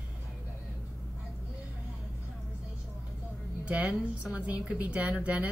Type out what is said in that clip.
Den, someone's name could be Den or Dennis.